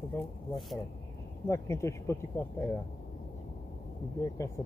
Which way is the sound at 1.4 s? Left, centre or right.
Centre.